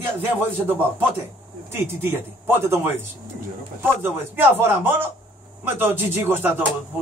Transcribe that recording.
Δεν βοήθησε τον ΠΑΟΚ. Πότε; Τι, γιατί; Πότε τον βοήθησε; Δεν ξέρω. Πότε τον βοήθησε; Μια φορά μόνο με τον Τζιτζίκοστα.